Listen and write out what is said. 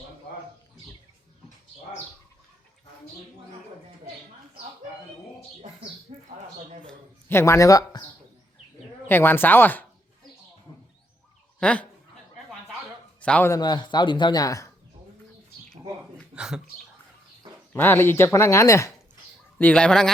แหกมันยังก็ แหกมันสาวอ่ะ ฮะ สาวท่านว่าสาวดินสาวหญ้า มาเลยอีกจากพนักงานเนี่ย อีกหลายพนักงาน